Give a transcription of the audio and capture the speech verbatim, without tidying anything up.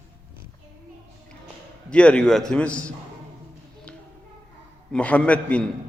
Diğer rivayetimiz Muhammed bin